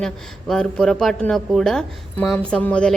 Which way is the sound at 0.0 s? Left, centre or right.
Centre.